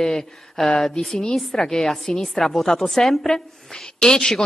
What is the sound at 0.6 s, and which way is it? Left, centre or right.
Speech, centre.